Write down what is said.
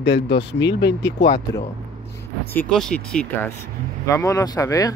Del 2024. Chicos y chicas, vámonos a ver.